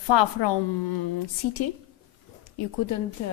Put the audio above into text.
Far from city, you couldn't.